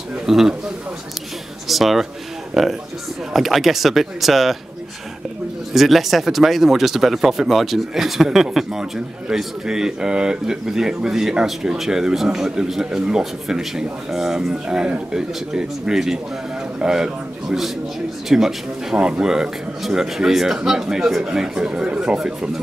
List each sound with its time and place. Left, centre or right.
0.1 s a man's voice: centre
1.7 s a man's voice: centre
5.7 s a man's voice: centre